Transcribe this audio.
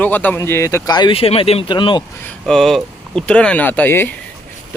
आता म्हणजे तर काय विषय माहिती आहे मित्रांनो, उतरण आहे ना आता हे.